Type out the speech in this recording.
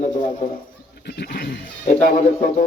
দোয়া করা, এটা আমাদের প্রথম।